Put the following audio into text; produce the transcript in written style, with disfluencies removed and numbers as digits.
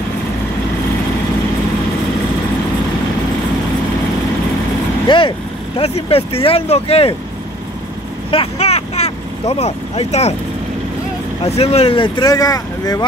¿Qué? ¿Estás investigando o qué? Toma, ahí está. Haciéndole la entrega de